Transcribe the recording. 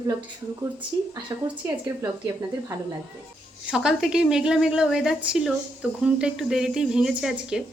ব্লগটি শুরু করছি। আশা করছি আজকের ব্লগটি আপনাদের ভালো লাগবে। সকাল থেকেই মেঘলা মেঘলা ওয়েদার ছিল, তো ঘুমটা একটু দেরিতেই ভেঙেছে আজকে।